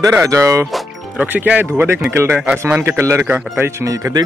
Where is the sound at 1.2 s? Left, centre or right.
Right.